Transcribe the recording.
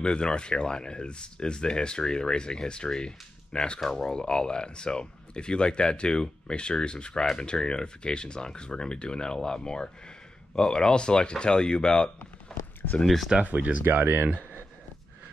Moved to North Carolina is the history, the racing history, NASCAR world, all that. So if you like that too, make sure you subscribe and turn your notifications on, because we're going to be doing that a lot more. Well, I'd also like to tell you about some new stuff we just got in.